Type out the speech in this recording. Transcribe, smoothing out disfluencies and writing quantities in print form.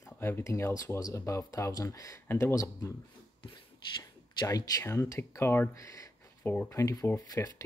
Everything else was above 1,000, and there was a gigantic card for 2450.